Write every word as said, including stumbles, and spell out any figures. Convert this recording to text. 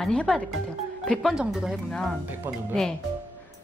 많이 해봐야 될 것 같아요. 백 번 정도 더 해보면. 백 번 정도? 네.